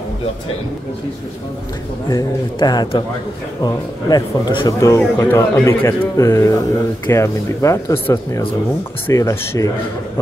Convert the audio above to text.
Tehát a legfontosabb dolgokat, amiket kell mindig változtatni, az a munkaszélesség,